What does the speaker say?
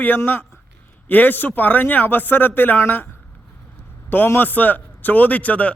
എന്ന് യേശു പറഞ്ഞ അവസരത്തിലാണ് തോമസ് ചോദിച്ചത്.